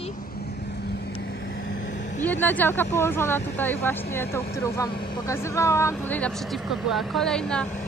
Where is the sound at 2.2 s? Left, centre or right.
Centre.